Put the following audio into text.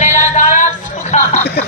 दारा असतो का?